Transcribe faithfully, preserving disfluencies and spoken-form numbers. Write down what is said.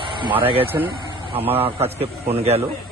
মারা গেছেন। আমার কাছকে ফোন গেল।